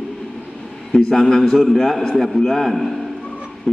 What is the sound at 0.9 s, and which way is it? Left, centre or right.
A man's voice, centre.